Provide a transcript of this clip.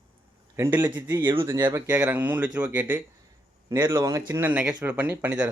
2,75,000 ரூபாய் கேட்குறாங்க. 3 லட்ச ரூபா கேட்டு நேரில் வாங்க, சின்ன நெகோசியபிள் பண்ணி பண்ணி தரேன்.